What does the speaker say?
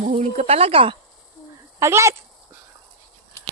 Mahulog ka talaga. Aglet!